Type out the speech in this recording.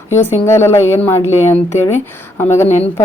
ಅಯ್ಯೋ ಶೇಂಗಾ ಇಲ್ಲಲ್ಲ, ಏನು ಮಾಡಲಿ ಅಂತೇಳಿ ಆಮ್ಯಾಗ.